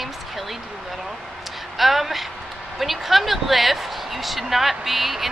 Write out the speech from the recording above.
Name's Kelly Doolittle. When you come to Lift, you should not be in